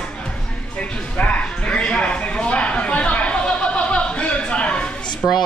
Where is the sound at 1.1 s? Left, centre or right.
Left.